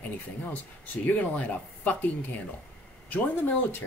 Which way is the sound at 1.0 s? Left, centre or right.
Left.